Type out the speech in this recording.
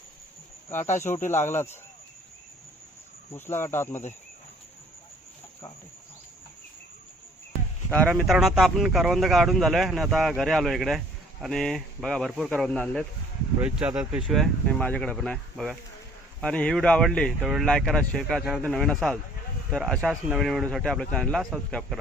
काटा शेवटी लागलाच, घुसला काटा आतमध्ये काटे. तर मित्रांनो, आता आपण करवंद काढून झालोय आणि आता घरी आलो इकडे. आणि बघा, भरपूर करवंद आणलेत. रोहितच्या हातात पिशवी आहे आणि माझ्याकडे पण आहे बघा. आणि ही व्हिडिओ आवडली तर व्हिडिओ लाईक करा, शेअर करा. चॅनलमध्ये नवीन असाल तर अशाच नवीन व्हिडिओसाठी आपल्या चॅनलला सबस्क्राईब करा.